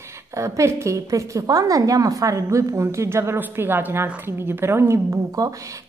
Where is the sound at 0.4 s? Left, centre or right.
Right.